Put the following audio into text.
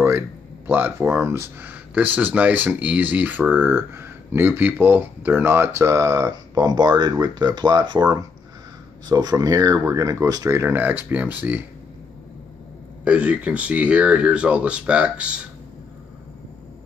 Android platforms. This is nice and easy for new people. They're not bombarded with the platform. So from here, we're going to go straight into XBMC. As you can see here, here's all the specs.